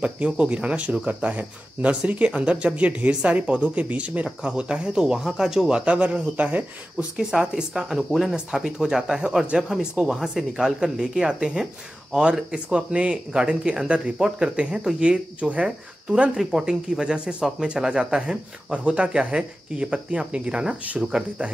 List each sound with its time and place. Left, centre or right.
0.0 s speech: right